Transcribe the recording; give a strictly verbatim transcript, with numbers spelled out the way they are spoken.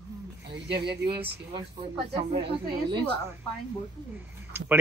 અને બીજા બે દિવસ he works for somewhere else in the village. પાણી બોટલ. પણ.